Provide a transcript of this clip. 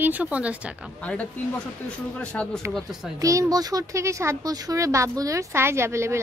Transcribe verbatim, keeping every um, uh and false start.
তিনশো পঞ্চাশ টাকা। আর এটা তিন বছর থেকে শুরু করে সাত বছর বাচ্চার সাইজ। তিন বছর থেকে সাত বছরের বাবুদের সাইজ অ্যাভেলেবেল।